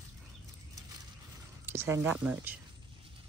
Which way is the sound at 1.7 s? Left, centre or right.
Centre.